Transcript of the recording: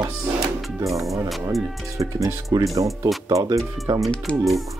Nossa, que da hora, olha. Isso aqui na escuridão total deve ficar muito louco.